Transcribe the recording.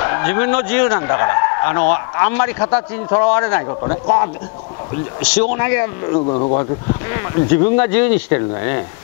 自分の自由なんだから、あんまり形にとらわれないことね。こうやって四方投げ、自分が自由にしてるんだよね。